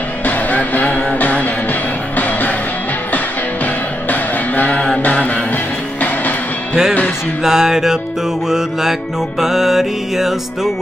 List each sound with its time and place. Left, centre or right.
0.5 s music: left
4.1 s music: left
6.7 s music: centre